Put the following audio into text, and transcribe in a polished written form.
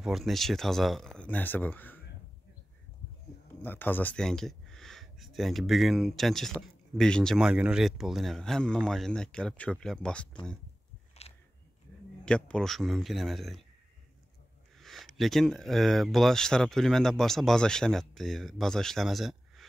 Aeroportni ichi toza narsa bu. Toza стоянка. Стоянка bugun nechanchi число? 5 may kuni reyd bo'ldi. Hamma mashina kelib cho'plab bosib. Gap bo'lishi mumkin emas. Lekin bular shtraf to'layman deb borsa, baza ishlamayapti. Baza ishlamasa.